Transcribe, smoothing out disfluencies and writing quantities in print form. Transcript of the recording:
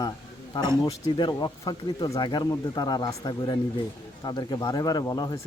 তারা মসজিদের ওয়াকফাকৃত জায়গার মধ্যে তারা রাস্তা করে নিবে। তাদেরকে বারে বারে বলা হয়েছে।